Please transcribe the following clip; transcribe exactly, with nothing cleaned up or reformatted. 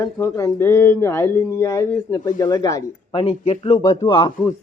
છોકરાને બે ને હાલીને અહીંયા આવીશ ને પગે લગાડી. પણ ઈ કેટલું બધું આઘું.